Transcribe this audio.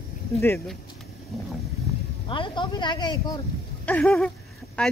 दे दो। आज तो भी रह गया एक और।